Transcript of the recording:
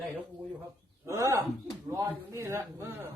ได้หลวงปู่อยู่ครับ เออ รออยู่นี่แหละเออ